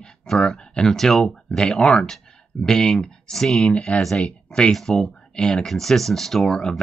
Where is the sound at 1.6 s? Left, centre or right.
Centre.